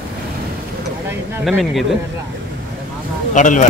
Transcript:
என்ன மீனுங்க இது? கடல்.